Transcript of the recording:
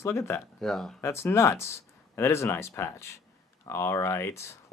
Look at that. Yeah. That's nuts. And that is a nice patch. All right.